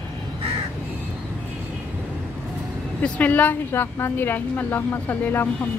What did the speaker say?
बिस्मिल्लाहिर्रहमानिर्रहीम। अल्लाहुम्मा सल्ली अला मुहम्मद।